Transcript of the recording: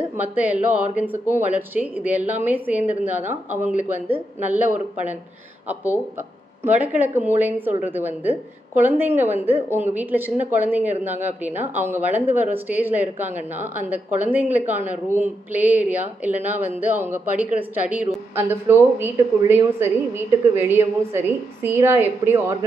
மற்ற எல்லா ஆர்கன்ஸுக்கும் வளர்ச்சி, இது எல்லாமே சேர்ந்துருந்தால் தான் அவங்களுக்கு வந்து நல்ல ஒரு பலன். அப்போது வடகிழக்கு மூலைன்னு சொல்கிறது வந்து குழந்தைங்க வந்து உங்கள் வீட்டில் சின்ன குழந்தைங்க இருந்தாங்க அப்படின்னா அவங்க வளர்ந்து வர்ற ஸ்டேஜில் இருக்காங்கன்னா அந்த குழந்தைங்களுக்கான room, play area, இல்லைனா வந்து அவங்க படிக்கிற ஸ்டடி ரூம், அந்த ஃப்ளோ வீட்டுக்குள்ளேயும் சரி வீட்டுக்கு வெளியவும் சரி சீராக எப்படி.